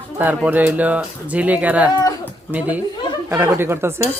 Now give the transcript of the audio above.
তারপরে হইলো ঝিলিক এরা মেহেদি কাটাকুটি করতেছে।